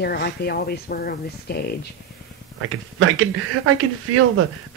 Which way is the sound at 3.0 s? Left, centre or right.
Right.